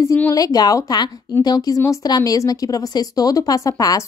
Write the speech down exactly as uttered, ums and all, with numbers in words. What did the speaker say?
Legal, tá? Então, eu quis mostrar mesmo aqui pra vocês todo o passo a passo.